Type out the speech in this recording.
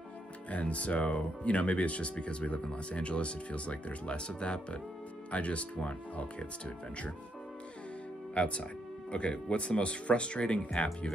And so, you know, maybe it's just because we live in Los Angeles, it feels like there's less of that, but I just want all kids to adventure outside. Okay, what's the most frustrating app you've